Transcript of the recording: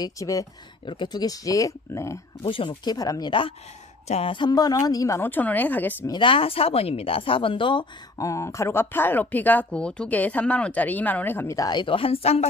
집에 이렇게 두 개씩 네, 모셔놓기 바랍니다. 자, 3번은 25,000원에 가겠습니다. 4번입니다. 4번도 가로가 8, 높이가 9, 두 개에 3만원짜리 2만원에 갑니다. 얘도 한 쌍.